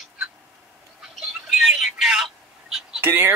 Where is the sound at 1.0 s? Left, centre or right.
Centre.